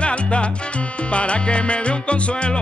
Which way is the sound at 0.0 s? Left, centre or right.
Left.